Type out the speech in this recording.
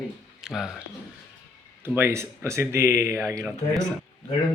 ಹಾಂ, ತುಂಬ ಪ್ರಸಿದ್ಧಿ ಆಗಿರೋಂಥ ದೇವಸ್ಥಾನ.